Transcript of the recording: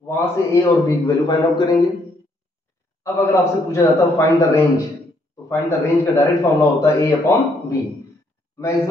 वहां से ए और बी की value find out करेंगे। अब अगर आपसे पूछा जाता है find the range, तो find the range का डायरेक्ट फॉर्मूला होता है ए अपॉन बी।